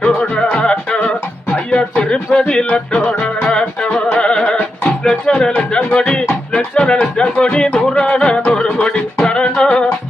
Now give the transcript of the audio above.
ஆட்டம் ஐயா திருப்பதி லட்டோட ஆட்டம். லட்ச லட்சம் கோடி, லட்ச லட்சம் கோடி, நூறான 100 கோடி சரணம்.